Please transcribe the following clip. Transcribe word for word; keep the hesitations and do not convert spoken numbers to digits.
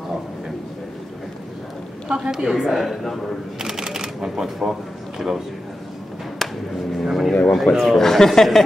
How heavy is it? one point four kilos. Mm, yeah, one point three.